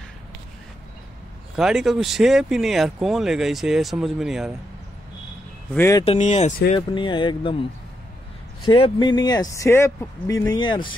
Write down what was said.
गाड़ी का कोई शेप ही नहीं है यार, कौन लेगा इसे, ये समझ में नहीं आ रहा। वेट नहीं है, शेप नहीं है, एकदम शेप भी नहीं है, शेप भी नहीं है।